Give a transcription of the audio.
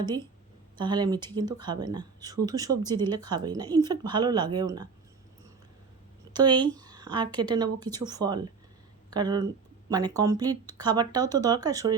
দিই তাহলে মিঠি কিন্তু খাবে না, শুধু সবজি দিলে খাবেই না, ইনফ্যাক্ট ভালো লাগেও না। তো এই আর কেটে নেবো কিছু ফল, কারণ মানে কমপ্লিট খাবারটাও তো দরকার শরীর।